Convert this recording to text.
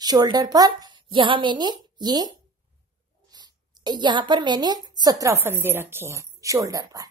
Shoulder पर यहाँ पर मैंने 17 फंदे रखे हैं शोल्डर पर।